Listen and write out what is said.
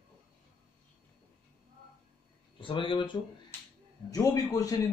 तो समझ गए बच्चों, जो भी क्वेश्चन।